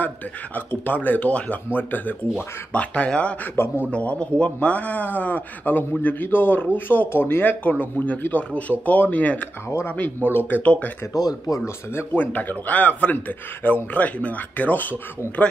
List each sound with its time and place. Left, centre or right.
0.6 s speech: left
2.7 s speech: left
3.5 s speech: left
3.9 s speech: left
11.1 s speech: left
11.6 s speech: left
12.3 s speech: left